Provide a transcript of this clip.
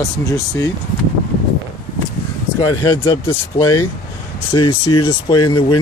Passenger seat. It's got heads-up display, so you see your display in the